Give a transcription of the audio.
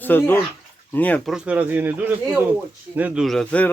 Все добре. Ні, в прошлый раз їй не дуже Не сподобалося. Очень. Не дуже. А цей